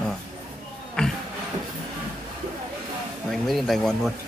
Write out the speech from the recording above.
Anh made in Taiwan luôn.